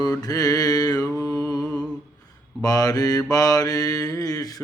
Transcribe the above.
ঢেউ বারে বারে।